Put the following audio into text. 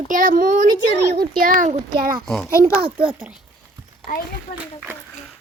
കുട്ടികളെ, മൂന്ന് ചെറിയ കുട്ടികളാ, ആൺകുട്ടികളാ. അതിന് പാത്തു അത്ര.